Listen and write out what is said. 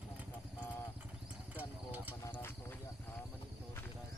สังกัปปา จันโท ปัณณะระโส ยะถา มะณิ โชติระโ